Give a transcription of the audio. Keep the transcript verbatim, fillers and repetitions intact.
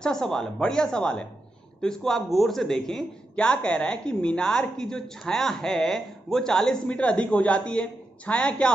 अच्छा सवाल है, बढ़िया सवाल है। तो इसको आप गौर से देखें, क्या कह रहा है कि मीनार की जो छाया है वो चालीस मीटर अधिक हो जाती है। छाया क्या?